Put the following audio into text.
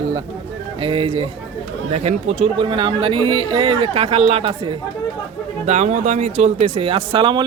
এই যে দেখেন প্রচুর পরিমাণে আমদানি। এই যে কাকার লাট আছে, দামও দামি চলতেছে। আসসালামু।